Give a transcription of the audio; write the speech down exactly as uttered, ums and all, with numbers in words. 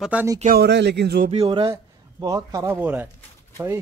पता नहीं क्या हो रहा है, लेकिन जो भी हो रहा है बहुत खराब हो रहा है भाई।